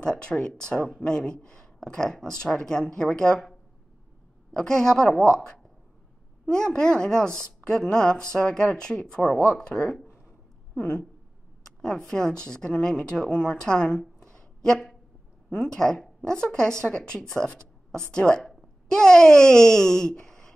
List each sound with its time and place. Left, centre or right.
0.0 s a woman's voice: centre
4.6 s a woman's voice: centre
11.8 s a woman's voice: centre
20.2 s a sound: centre